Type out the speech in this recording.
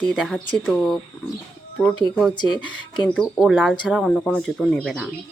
দিয়ে দেখাচ্ছি, তো পুরো ঠিক হচ্ছে, কিন্তু ও লাল ছাড়া অন্য কোনো জুতো নেবে না।